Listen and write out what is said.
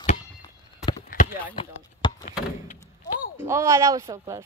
Yeah, I can dunk. Oh, that was so close.